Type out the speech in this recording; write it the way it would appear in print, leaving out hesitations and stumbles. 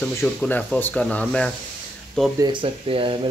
मशहूर कुनाफा उसका नाम है। तो आप देख सकते हैं।